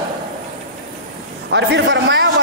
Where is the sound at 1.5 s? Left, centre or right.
Right.